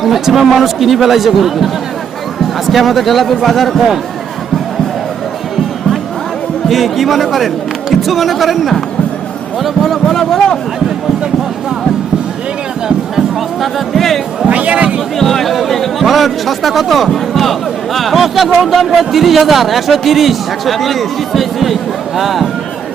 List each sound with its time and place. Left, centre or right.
0.0 s a man's voice: centre
6.7 s a man's voice: centre
13.6 s speech: centre
14.5 s speech: right
15.2 s a man's voice: centre